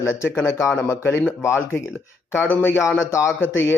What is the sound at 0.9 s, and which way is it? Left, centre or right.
Speech, left.